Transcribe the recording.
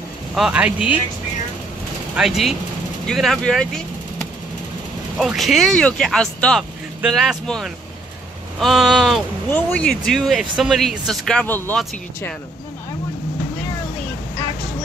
ID? Thanks, Peter. ID? You gonna have your ID? Okay, I'll stop. The last one. What would you do if somebody subscribed a lot to your channel? Then I would literally actually.